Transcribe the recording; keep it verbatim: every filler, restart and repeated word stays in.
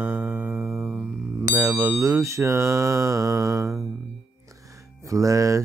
Evolution, flesh.